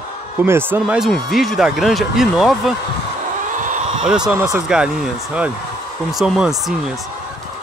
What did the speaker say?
Começando mais um vídeo da Granja Inova. Olha só nossas galinhas, olha como são mansinhas.